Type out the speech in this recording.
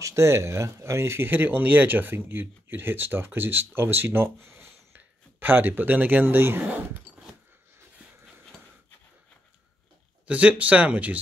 There, I mean, if you hit it on the edge, I think you'd hit stuff because it's obviously not padded. But then again, the zip sandwiches.